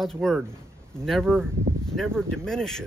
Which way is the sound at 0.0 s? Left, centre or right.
Centre.